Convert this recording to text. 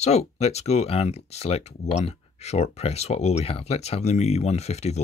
So let's go and select one short press. What will we have? Let's have the MUI 150 volt.